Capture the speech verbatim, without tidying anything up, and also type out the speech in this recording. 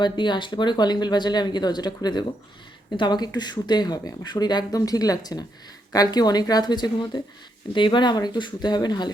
দিয়ে আসলে পরে কলিং বেল বাজালে আমি গিয়ে দরজাটা খুলে দেবো, কিন্তু আমাকে একটু শুতে হবে, আমার শরীর একদম ঠিক লাগছে না। কালকে অনেক রাত হয়েছে ঘুমোতে, কিন্তু এবারে আমার একটু শুতে হবে, নাহলে।